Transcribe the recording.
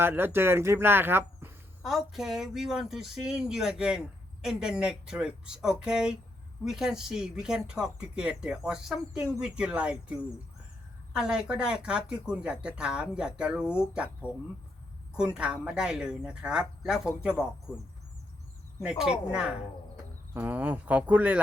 แล้วเจอกันคลิปหน้าครับ Okay, we want to see you again in the next trips. Okay, we can see, we can talk together or something would you like to อะไรก็ได้ครับที่คุณอยากจะถามอยากจะรู้จากผม คุณถามมาได้เลยนะครับ แล้วผมจะบอกคุณ ในคลิปหน้า อ๋อ ขอบคุณหลายๆ